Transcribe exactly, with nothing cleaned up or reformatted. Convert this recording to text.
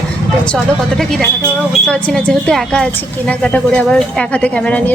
তো চলো, কতটা কি দেখাতে পারবো বুঝতে পারছি না, যেহেতু একা আছি, কেনাকাটা করে আবার এক হাতে ক্যামেরা নিয়ে।